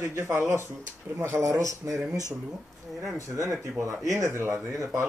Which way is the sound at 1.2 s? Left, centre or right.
Right.